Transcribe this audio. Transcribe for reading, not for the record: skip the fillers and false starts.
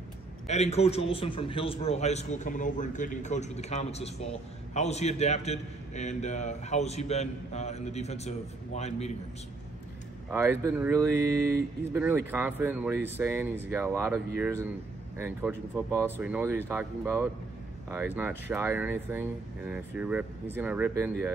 Adding Coach Olson from Hillsboro High School coming over and getting coach with the Comets this fall. How has he adapted, and how has he been in the defensive line meeting rooms? He's been really confident in what he's saying. He's got a lot of years in coaching football, so he knows what he's talking about. He's not shy or anything, and if you rip, he's gonna rip into you.